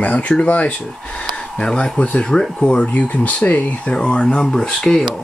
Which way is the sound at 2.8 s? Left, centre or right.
Left.